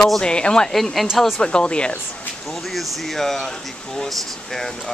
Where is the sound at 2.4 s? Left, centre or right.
Centre.